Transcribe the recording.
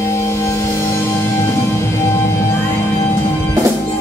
(no speech)